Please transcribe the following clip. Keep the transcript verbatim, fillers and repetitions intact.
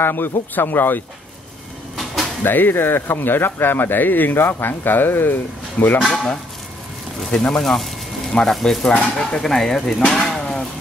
ba mươi phút xong rồi, để không nhở rắp ra mà để yên đó khoảng cỡ mười lăm phút nữa thì nó mới ngon. Mà đặc biệt làm cái cái, cái này thì nó.